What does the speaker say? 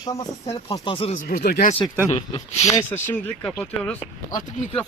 Patlamasa seni patlatırız burada gerçekten. Neyse, şimdilik kapatıyoruz. Artık mikrofon.